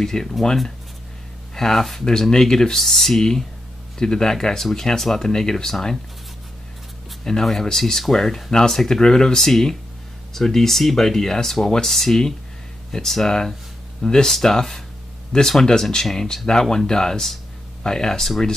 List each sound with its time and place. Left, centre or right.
0.0 s speech: centre
1.5 s speech: centre
7.2 s speech: centre